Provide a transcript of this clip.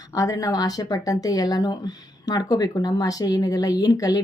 ಆದರೆ ನಾವು ಆಸೆ ಪಟ್ಟಂತೆ ಎಲ್ಲನೂ ಮಾಡ್ಕೋಬೇಕು. ನಮ್ಮ ಆಸೆ ಏನಿದೆಲ್ಲ, ಏನು ಕಲಿಬೇಕು.